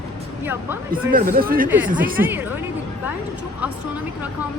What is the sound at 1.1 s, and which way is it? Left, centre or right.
Speech, right.